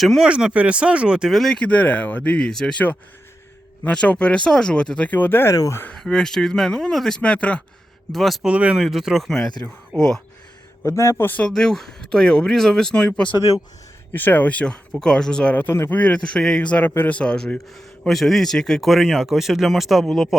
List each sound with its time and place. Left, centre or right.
0.0 s a man's voice: centre
0.3 s speech: centre
1.3 s a man's voice: centre
1.5 s speech: centre
3.8 s speech: centre
5.9 s speech: centre
8.1 s a man's voice: centre
8.4 s a man's voice: centre
10.8 s a man's voice: left
11.4 s speech: centre
14.1 s speech: left
15.5 s speech: left
16.0 s a man's voice: centre